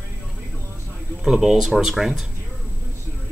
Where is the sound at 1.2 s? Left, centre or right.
Centre.